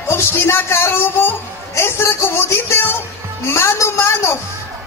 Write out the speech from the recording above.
Община Карлово е с ръководител Мано Манов.